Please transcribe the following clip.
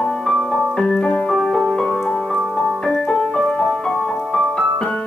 (no speech)